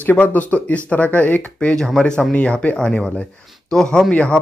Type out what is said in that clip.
उसके बाद दोस्तों इस तरह का एक पेज हमारे सामने यहाँ पे आने वाला है। तो हम यहाँ